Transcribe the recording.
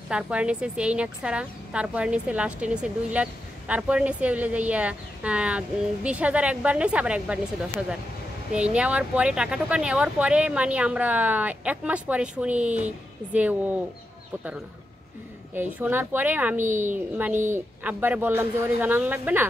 তারপরে নিয়েছে চেইন এক ছাড়া, তারপরে নিয়েছে লাস্টে নিয়েছে 2 লাখ, তারপরে নিয়েছে হইলে যাইয়া 20,000 একবার নিয়েছে, আবার একবার নিয়েছে 10,000। এই নেওয়ার পরে টাকা টোকা নেওয়ার পরে মানে আমরা এক মাস পরে শুনি যে ও প্রতারণা। এই শোনার পরে আমি মানে আব্বারে বললাম যে ওরে জানানো লাগবে না।